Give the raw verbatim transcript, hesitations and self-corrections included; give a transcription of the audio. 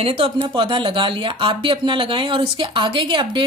मैंने तो अपना पौधा लगा लिया, आप भी अपना लगाएं और उसके आगे के अपडेट।